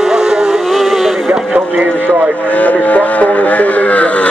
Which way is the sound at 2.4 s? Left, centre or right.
Left.